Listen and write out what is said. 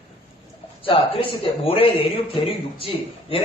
자, 그랬을 때 모래, 내륙, 대륙, 육지. 얘네.